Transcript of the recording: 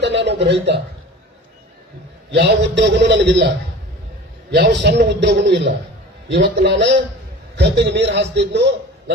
ನಾನೊಬ್ಬ ರೈತ, ಯಾವ ಉದ್ಯೋಗನೂ ನನಗಿಲ್ಲ, ಯಾವ ಸಣ್ಣ ಉದ್ಯೋಗನೂ ಇಲ್ಲ. ಇವತ್ತು ನಾನು ಕಬ್ಬಿಗೆ ನೀರು ಹಾಸ್ತಿದ್ನು.